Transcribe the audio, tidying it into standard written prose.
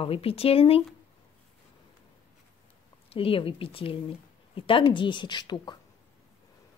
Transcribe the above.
Правый петельный, левый петельный. И так 10 штук.